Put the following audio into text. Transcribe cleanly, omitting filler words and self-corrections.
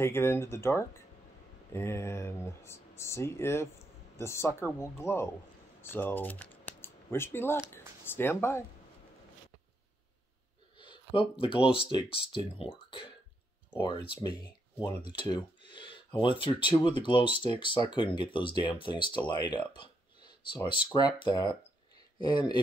Take it into the dark and see if the sucker will glow. So, wish me luck. Stand by. Well, the Glowstix didn't work. Or it's me, one of the two. I went through two of the glow sticks. I couldn't get those damn things to light up. So I scrapped that. And